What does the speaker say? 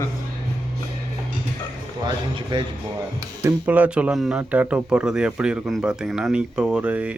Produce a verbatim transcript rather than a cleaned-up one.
Tatuagem de bad boy. சிம்பிளாக சொல்லணும்னா டேட்டோ போடுறது எப்படி இருக்குன்னு பார்த்தீங்கன்னா, நீங்கள் இப்போ ஒரு.